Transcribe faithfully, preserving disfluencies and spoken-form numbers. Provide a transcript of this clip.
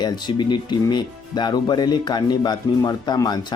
એલસીબીની ટીમે દારૂ ભરેલી કારની બાતમી મળતા માનસા.